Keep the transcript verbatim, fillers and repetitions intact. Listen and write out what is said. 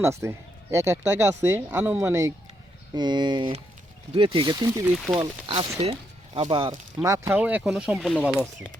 আছে। এক একটা গাছে আনুমানিক দুই থেকে তিন কেজি ফল আছে, আবার মাথাও এখনো সম্পূর্ণ ভালো আছে।